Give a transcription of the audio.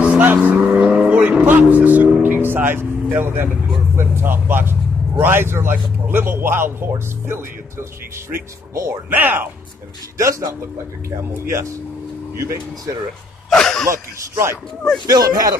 Slaps it before he pops the super king size L&M into her flip top box, rides her like a Palima wild horse filly until she shrieks for more. Now, and if she does not look like a camel, yes, you may consider it a lucky strike. Philip had a